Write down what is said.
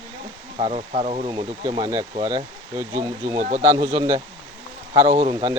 Paro hurumo dokke mane ekkore. Yo jumot bo dan hujonde. Paro hurum tande.